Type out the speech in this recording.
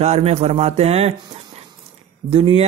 में फरमाते हैं, दुनिया।